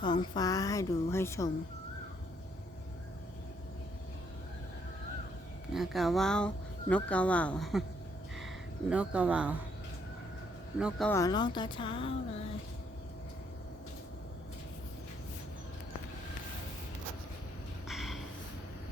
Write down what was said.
ท้องฟ้าให้ดูให้ชม กะว่าวนกกะว่า นกกะว่า นกกะว่าร้องแต่เช้าเลย